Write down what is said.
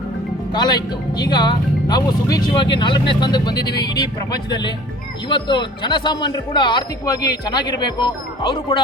ಕಾಲ ಇತ್ತು. ಈಗ ನಾವು ಸುಭಿಕ್ಷವಾಗಿ ನಾಲ್ಕನೇ ಸ್ಥಾನಕ್ಕೆ ಬಂದಿದ್ದೀವಿ ಇಡೀ ಪ್ರಪಂಚದಲ್ಲಿ. ಇವತ್ತು ಜನಸಾಮಾನ್ಯರು ಕೂಡ ಆರ್ಥಿಕವಾಗಿ ಚೆನ್ನಾಗಿರಬೇಕು, ಅವರು ಕೂಡ.